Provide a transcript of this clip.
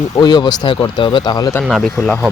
ওই অবস্থায় করতে হবে, তাহলে তার নাভি খোলা হবে।